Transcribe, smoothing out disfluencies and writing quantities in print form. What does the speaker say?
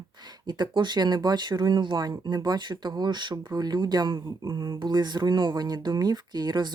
І також я не бачу руйнувань, не бачу того, щоб людям були зруйновані домівки і